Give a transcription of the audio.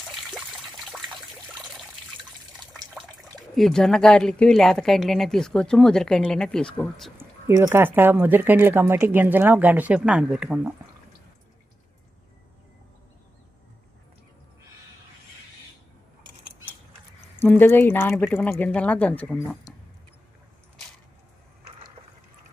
ఈ జొన్న గారెలకి లేత కండ్లైనా తీసుకోవచ్చు, ముదిరి కండ్లైనా తీసుకోవచ్చు. ఇవి కాస్త ముదిరి కండ్లు కాబట్టి గింజలను ఒక గంట సేపు నానబెట్టుకుందాం. ముందుగా ఈ నానబెట్టుకున్న గింజలను దంచుకుందాం.